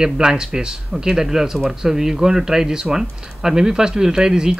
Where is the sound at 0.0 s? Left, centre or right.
Centre.